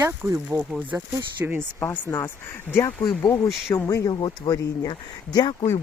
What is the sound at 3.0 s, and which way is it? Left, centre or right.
Speech, left.